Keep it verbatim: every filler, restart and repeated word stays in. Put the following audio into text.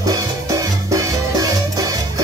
(no speech)